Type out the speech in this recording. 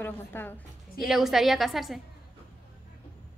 Los juntados. ¿Y le gustaría casarse?